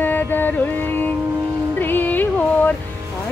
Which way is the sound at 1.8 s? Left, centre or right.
Left.